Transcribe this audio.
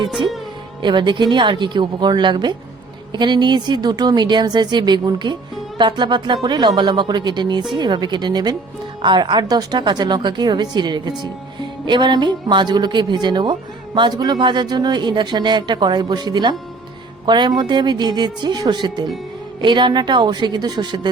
দিচ্ছি। এবার দেখে নিই আর কি কি উপকরণ লাগবে। এখানে নিয়েছি দুটো মিডিয়াম সাইজের বেগুনকে পাতলা পাতলা করে লম্বা লম্বা করে কেটে নিয়েছি, এভাবে কেটে নেবেন। আর 8-10টা কাঁচা লঙ্কাকে এভাবে চিড়ে রেখেছি। এবার আমি মাছগুলোকে ভেজে নেব। মাছগুলো ভাজার জন্য ইন্ডাকশানে একটা কড়াই বসিয়ে দিলাম। কড়াইয়ের মধ্যে আমি দিয়ে দিচ্ছি সর্ষের তেল। এই রান্নাটা অবশ্যই কিন্তু সর্ষের তেল।